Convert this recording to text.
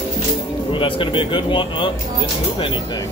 Ooh, that's going to be a good one. Didn't move anything.